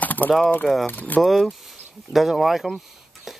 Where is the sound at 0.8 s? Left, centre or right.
Left.